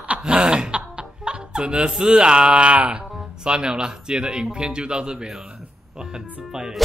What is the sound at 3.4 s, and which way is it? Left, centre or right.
Speech, right.